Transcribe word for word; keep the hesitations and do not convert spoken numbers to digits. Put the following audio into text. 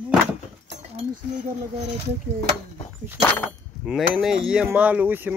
हम इसलिए इधर लगा रहे थे कि नहीं नहीं, ये माल उस।